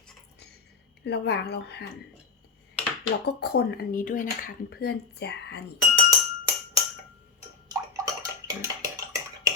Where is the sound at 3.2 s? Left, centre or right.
Left.